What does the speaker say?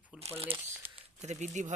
ফুল ফলের যাতে বৃদ্ধি।